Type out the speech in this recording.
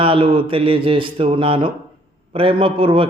తెలియజేస్తూ ఉన్నాను. ప్రేమపూర్వక.